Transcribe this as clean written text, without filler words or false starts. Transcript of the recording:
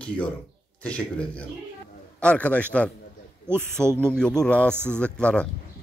Yorum. Teşekkür ediyorum. Arkadaşlar, üst solunum yolu rahatsızlıkları.